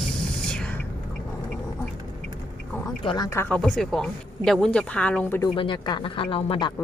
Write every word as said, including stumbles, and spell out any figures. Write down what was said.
เอาเอาจอดร้านค้าเขาบ่ซื้อของ เดี๋ยววุ้นจะพาลงไปดูบรรยากาศนะคะ เรามาดัก